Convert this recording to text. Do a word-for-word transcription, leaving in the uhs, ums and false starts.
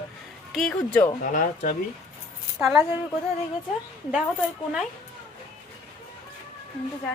কি খুঁজছো? তালা চাবি। তালা চাবি কোথায় রেখেছে দেখো তো ওই কোনায়। আমি তো জানি।